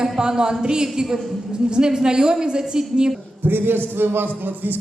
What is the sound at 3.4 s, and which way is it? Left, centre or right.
A man's voice, right.